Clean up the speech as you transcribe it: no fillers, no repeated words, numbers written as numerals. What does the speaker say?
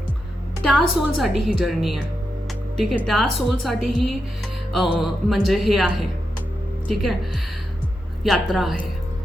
त्या सोलसाठी ही जर्नी आहे, ठीक आहे. त्या सोलसाठी ही म्हणजे हे आहे, ठीक आहे, यात्रा आहे.